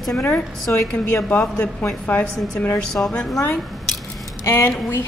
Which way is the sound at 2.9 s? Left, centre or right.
Centre.